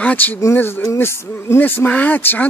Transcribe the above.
عادش الناس ما عادش.